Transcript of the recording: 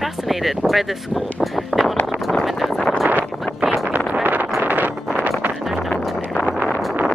Fascinated by this school. They want to look in the windows. I want to take a quick peek and check, but there's no one in there.